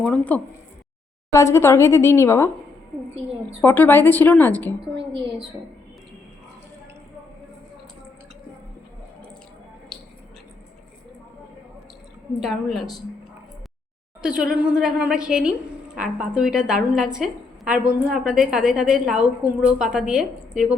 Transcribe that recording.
গরম তো। আজকে তরকারিতে দিইনি বাবা, পটল বাড়িতে ছিল না আজকে। তুমি দিয়েছো। দারুণ লাগছে। তো চলুন বন্ধুরা, এখন আমরা খেয়ে নিই। আর পাতুরিটা দারুণ লাগছে। আর বন্ধুরা, আপনাদের কাদের কাদের লাউ কুমড়ো পাতা দিয়ে এরকম।